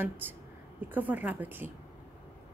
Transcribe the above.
Recover rapidly.